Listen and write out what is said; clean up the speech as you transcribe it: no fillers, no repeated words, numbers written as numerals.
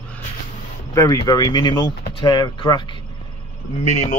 Very, very minimal tear, crack, minimal.